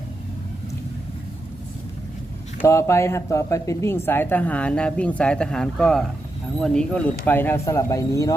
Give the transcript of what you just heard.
ต่อไปนะครับต่อไปเป็นวิ่งสายทหารนะวิ่งสายทหารก็งวดนี้ก็หลุดไปนะครับสลับใบนี้เนาะ